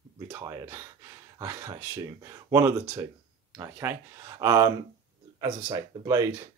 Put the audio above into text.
retired, I assume. One of the two. Okay. As I say, the blade